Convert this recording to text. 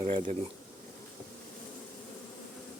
Всередину.